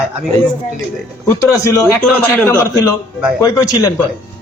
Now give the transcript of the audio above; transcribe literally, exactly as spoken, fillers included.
আমি কোনো হোটেলে যাই না। উত্তরা ছিল, এক নম্বর এক উত্তরা ছিলেন তো আপনি। নম্বর ছিল। কই কই ছিলেন কই?